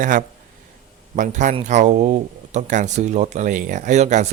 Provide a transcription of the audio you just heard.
นะครับ บางท่านเขาต้องการซื้อรถอะไรอย่างเงี้ยไอ้ต้องการ